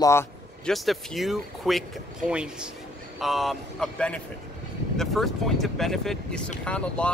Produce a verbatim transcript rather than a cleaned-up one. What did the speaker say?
Just a few quick points um, of benefit. The first point of benefit is, subhanAllah,